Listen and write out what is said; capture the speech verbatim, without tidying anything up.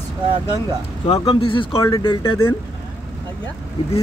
Uh, Ganga. So how come this is called a delta then? Uh, yeah. This.